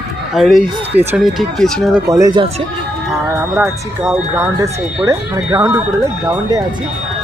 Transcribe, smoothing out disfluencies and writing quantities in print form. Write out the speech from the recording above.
আর এই পেছনে, ঠিক পেছনে তো কলেজ আছে। আর আমরা আছি গ্রাউন্ডের উপরে, মানে গ্রাউন্ড উপরে, গ্রাউন্ডে আছি।